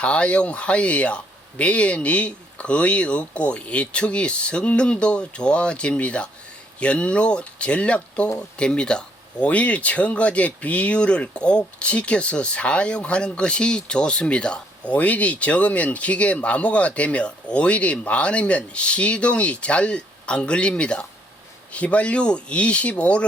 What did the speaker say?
사용하여야 매연이 거의 없고 예초기 성능도 좋아집니다. 연료 절약도 됩니다. 오일 첨가제 비율을 꼭 지켜서 사용하는 것이 좋습니다. 오일이 적으면 기계 마모가 되며 오일이 많으면 시동이 잘 안 걸립니다. 휘발유 25를